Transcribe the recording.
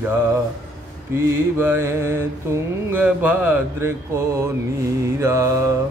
पीवै तुंगभद्र को नीरा।